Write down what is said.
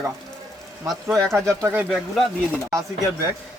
মাত্র 1000 টাকায় ব্যাগগুলো দিয়ে দিলাম। ক্লাসিকের ব্যাগ।